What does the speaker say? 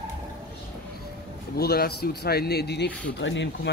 Bruder, lass die U2, ne, die nächste U3 nehmen, guck mal.